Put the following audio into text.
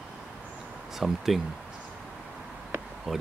Something.